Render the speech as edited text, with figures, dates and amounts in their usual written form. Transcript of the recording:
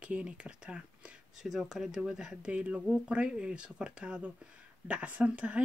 Keeni kartaa. Sidoo kale dawada hadday lagu qoray ay sokortaadu dhacsan tahay.